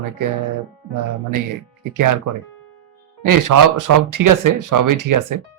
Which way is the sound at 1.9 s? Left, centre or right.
Right.